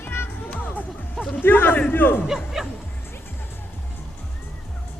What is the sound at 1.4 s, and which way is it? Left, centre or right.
Speech, left.